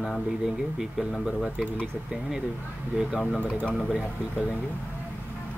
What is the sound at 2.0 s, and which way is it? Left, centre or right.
Speech, centre.